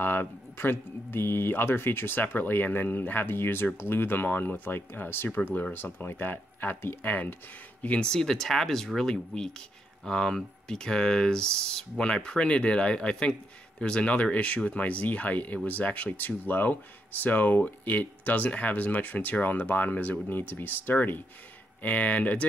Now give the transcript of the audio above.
Print the other features separately and then have the user glue them on with like super glue or something like that at the end. You can see the tab is really weak because when I printed it, I think there's another issue with my Z height. It was actually too low, so it doesn't have as much material on the bottom as it would need to be sturdy. And